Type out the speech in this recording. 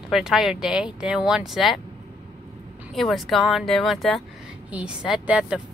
For the entire day. Then once that it was gone, then once that he said that the